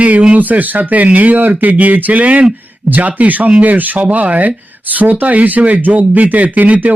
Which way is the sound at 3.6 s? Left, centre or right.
Right.